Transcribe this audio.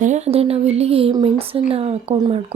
ಆದರೆ ನಾವಿಲ್ಲಿ ಮೆಣಸನ್ನು ಹಾಕೊಂಡು.